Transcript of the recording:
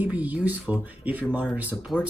Be useful if your monitor supports.